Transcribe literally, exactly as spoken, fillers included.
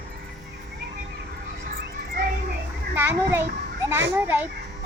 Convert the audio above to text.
ನಾನು ರೈ ನಾನು ರೈ.